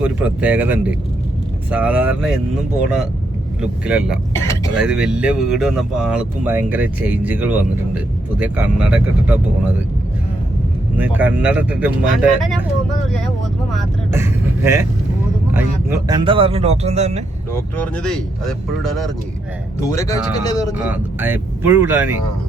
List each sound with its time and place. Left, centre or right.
0.0 s speech: centre
4.4 s a sound: centre
4.8 s speech: centre
10.9 s speech: centre
13.7 s speech: centre
17.5 s speech: centre
20.8 s speech: centre